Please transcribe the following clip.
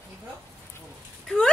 Good.